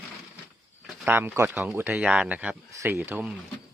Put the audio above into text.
ตามกฎของอุทยานนะครับ 4 ทุ่ม